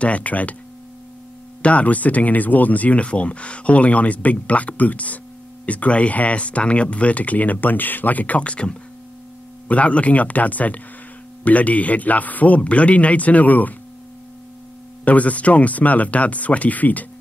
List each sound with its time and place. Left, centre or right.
0.0 s speech: left
1.6 s speech: left
15.0 s speech: left